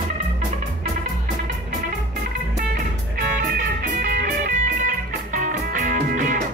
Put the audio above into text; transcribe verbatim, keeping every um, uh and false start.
(no speech)